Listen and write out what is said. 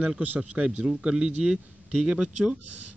Channel को subscribe जरूर कर लीजिए, ठीक है बच्चों।